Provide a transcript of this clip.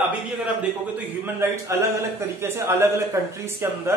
अभी भी अगर आप देखोगे तो ह्यूमन राइट्स अलग अलग तरीके से अलग अलग कंट्रीज के अंदर।